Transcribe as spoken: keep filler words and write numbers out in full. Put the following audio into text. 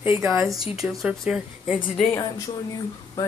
Hey guys, T J Flips here, and today I'm showing you my